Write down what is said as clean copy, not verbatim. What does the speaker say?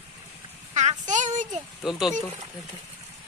আছে ওই যে। তোল তোল তোল।